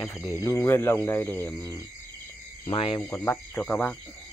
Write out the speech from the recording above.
Em phải để luôn nguyên lồng đây để mai em còn bắt cho các bác.